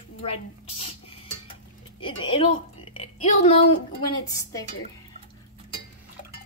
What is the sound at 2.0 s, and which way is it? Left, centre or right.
A woman's voice, centre.